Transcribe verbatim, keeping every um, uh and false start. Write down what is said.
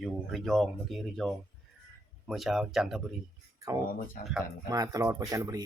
อยู่ระยองเมื่อกี้ระยอง เมื่อเช้าจันทบุรี เขา อ๋อเมื่อเช้าจันทร์ครับ มาตลอดประจันบุรี